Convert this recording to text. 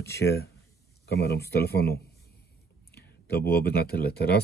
Się kamerą z telefonu. To byłoby na tyle teraz.